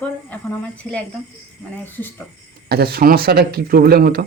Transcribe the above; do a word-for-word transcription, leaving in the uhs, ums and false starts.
পর এখন আমার ছেলে একদম মানে সুস্থ। আচ্ছা, সমস্যাটা কি প্রবলেম হতো?